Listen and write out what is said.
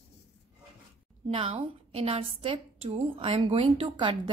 Now in our step 2, I am going to cut the